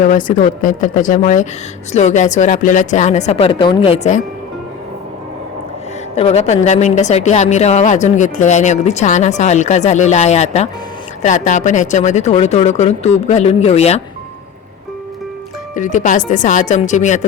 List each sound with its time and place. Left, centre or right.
0.0 s a woman's voice: left
6.1 s a woman's voice: left
15.7 s a woman's voice: left